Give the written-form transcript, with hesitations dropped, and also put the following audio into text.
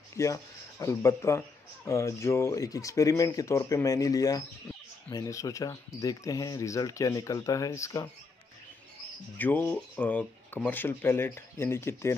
किया। अलबत्ता जो एक एक्सपेरिमेंट के तौर पे मैंने लिया, मैंने सोचा देखते हैं रिज़ल्ट क्या निकलता है इसका। जो कमर्शियल पैलेट यानी कि 13।